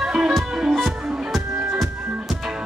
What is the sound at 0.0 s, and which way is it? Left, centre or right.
Music, centre.